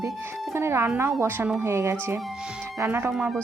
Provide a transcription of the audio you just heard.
এখানে রান্নাও বসানো হয়ে গেছে, রান্নাটাও মা।